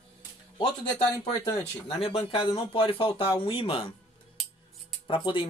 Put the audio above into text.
Outro detalhe importante, na minha bancada não pode faltar um imã para poder